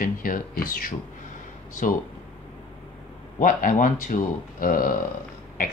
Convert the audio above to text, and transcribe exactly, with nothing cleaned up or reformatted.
Here is true. So what I want to uh,